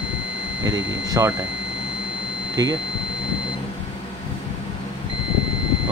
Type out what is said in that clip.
ये देखिए शॉर्ट है, ठीक है।